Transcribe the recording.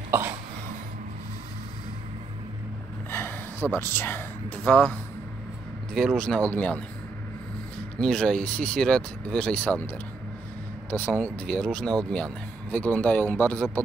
O! Zobaczcie, dwie różne odmiany. Niżej CC Red, wyżej Sander. To są dwie różne odmiany. Wyglądają bardzo podobnie.